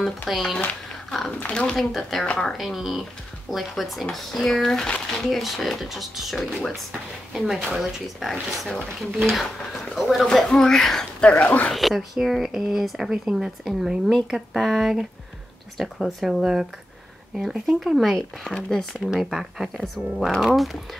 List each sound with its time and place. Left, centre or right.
0.3 s speech: centre
1.3 s speech: left; by 2.2 s centre
2.2 s speech: centre
2.5 s speech: centre
4.8 s speech: centre
5.2 s speech: centre
8.2 s speech: centre
10.2 s speech: centre
11.4 s speech: left
11.7 s speech: centre
18.9 s speech: centre
19.8 s speech: centre